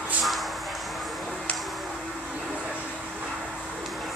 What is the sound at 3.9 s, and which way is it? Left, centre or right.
Music, centre.